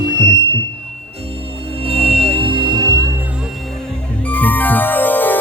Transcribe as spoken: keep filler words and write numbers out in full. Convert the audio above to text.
Cek. Cek. Cek.